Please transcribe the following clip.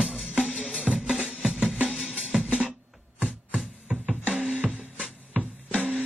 (no speech)